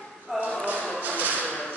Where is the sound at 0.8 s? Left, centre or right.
Left.